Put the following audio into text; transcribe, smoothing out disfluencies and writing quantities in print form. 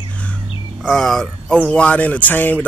Overwide Entertainment.